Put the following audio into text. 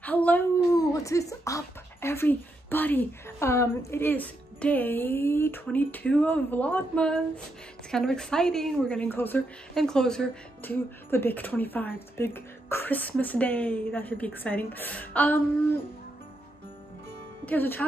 Hello, what is up, everybody? It is day 22 of Vlogmas. It's kind of exciting. We're getting closer and closer to the big 25, the big Christmas day. That should be exciting. There's a